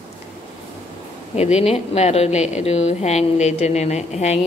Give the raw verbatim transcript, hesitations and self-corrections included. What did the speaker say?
ഇതിന് വേറൊരു ഒരു ഹാങ് ലൈറ്റ് തന്നെയാണ്. ഹാങ്ങിങ്.